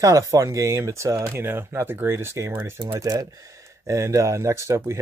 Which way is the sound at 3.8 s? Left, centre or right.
Right.